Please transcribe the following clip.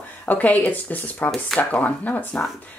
Okay, this is probably stuck on. No, it's not.